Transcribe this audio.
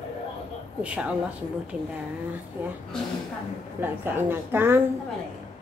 Insya Allah sembuh Dinda ya. Lah keenakan.